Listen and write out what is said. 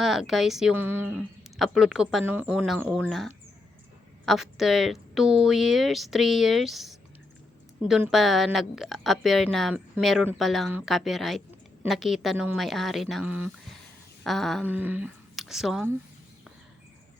Guys, yung upload ko pa nung unang-una. After 2 years, 3 years, doon pa nag-appear na meron palang copyright. Nakita nung may-ari ng song.